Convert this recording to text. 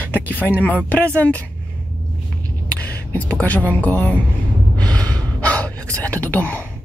Taki fajny mały prezent. Więc pokażę wam go, jak zajadę do domu.